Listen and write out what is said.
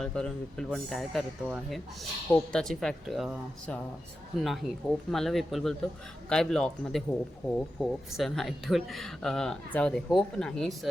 करून विपुल पण काय करतो आहे. होप त्याची फॅक्ट नाही, होप मला विपुल बोलतो काय ब्लॉगमध्ये hope hope hope. Sir, I told जाऊ दे, होप नाही.